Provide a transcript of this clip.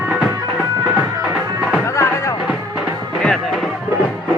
দাদা, আগে যাও। ঠিক আছে।